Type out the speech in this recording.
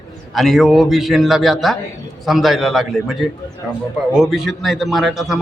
आणि हे ओबीसीला बी आता समजायला लागले, म्हणजे ओबीसीत नाही तर मराठा समाज.